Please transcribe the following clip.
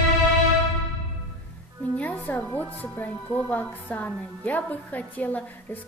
Меня зовут Сапронькова Оксана. Я бы хотела рассказать.